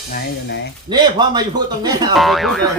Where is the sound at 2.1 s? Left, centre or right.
Centre.